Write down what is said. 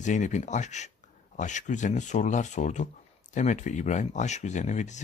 Zeynep'in aşkı üzerine sorular sordu. Demet ve İbrahim aşk üzerine ve dizi.